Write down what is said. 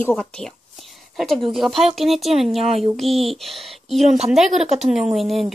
이거 같아요. 살짝 여기가 파였긴 했지만요. 여기 이런 반달그릇 같은 경우에는.